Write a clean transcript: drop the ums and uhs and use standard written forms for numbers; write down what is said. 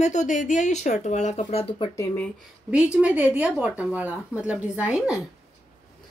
तो दे दिया ये शर्ट वाला कपड़ा दुपट्टे में, बीच में दे दिया बॉटम वाला, मतलब डिजाइन।